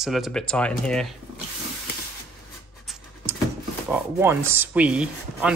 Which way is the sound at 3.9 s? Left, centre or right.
Centre.